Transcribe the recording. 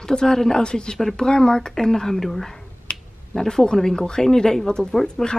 Dat waren de outfitjes bij de Primark. En dan gaan we door naar de volgende winkel. Geen idee wat dat wordt. We gaan